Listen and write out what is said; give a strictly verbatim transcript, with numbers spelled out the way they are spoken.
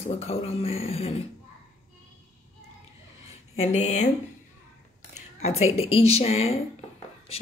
Little coat on mine, honey. And then I take the E-Shine.